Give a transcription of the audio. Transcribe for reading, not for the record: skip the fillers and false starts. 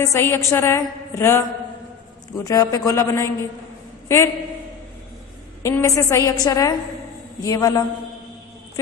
सही अक्षर है र, र पे गोला बनाएंगे। फिर इनमें से सही अक्षर है ये वाला।